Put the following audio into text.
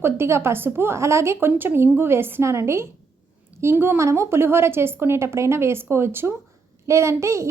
కొద్దిగా పసుపు, అలాగే కొంచెం ఇంగు వేస్తున్నానండి. ఇంగు మనము పులిహోర చేసుకునేటప్పుడైనా వేసుకోవచ్చు, లేదంటే.